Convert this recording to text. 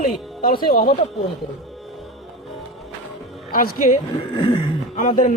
তাহলে সেই অভাবটা পূরণ করবে। আজকে আমাদের।